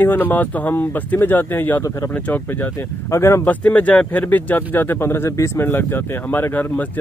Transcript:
हो नमाज तो हम बस्ती में जाते हैं या तो फिर अपने चौक पे जाते हैं। अगर हम बस्ती में जाएं फिर भी जाते जाते 15 से 20 मिनट लग जाते हैं। हमारे घर मस्जिद।